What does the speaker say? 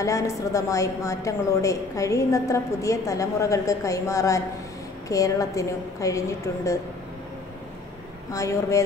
കാലാനുസൃതമായി മാറ്റങ്ങളോടെ കഴിയുന്നത്ര പുതിയ തലമുറകൾക്ക് കൈമാറാൻ കേരളത്തിനു കഴിഞ്ഞിട്ടുണ്ട്. ആയുർവേദ.